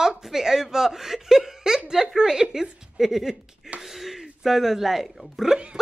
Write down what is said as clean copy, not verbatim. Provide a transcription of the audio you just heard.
It over. He decorated his cake. So I was like,